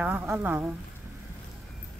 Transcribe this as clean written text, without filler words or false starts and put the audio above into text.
Y'all alone.